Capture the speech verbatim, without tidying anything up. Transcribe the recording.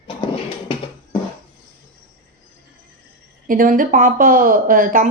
இது வந்து பாப்பா தம்பி.